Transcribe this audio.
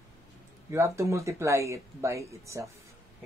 You have to multiply it by itself.